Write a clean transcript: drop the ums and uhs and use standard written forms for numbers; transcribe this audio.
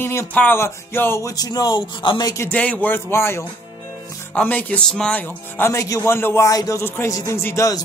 Impala, yo, what you know, I make your day worthwhile. I make you smile. I make you wonder why he does those crazy things he does.